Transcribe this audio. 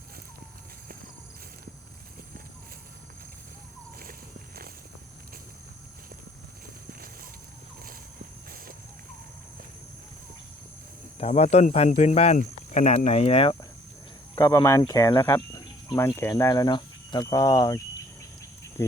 ถามว่าต้นพันธุ์พื้นบ้านขนาดไหนแล้ว ก็ประมาณแขนแล้วครับ ประมาณแขนได้แล้วเนาะแล้วก็